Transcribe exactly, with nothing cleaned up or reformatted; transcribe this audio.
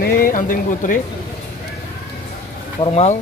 Ini anting putri formal.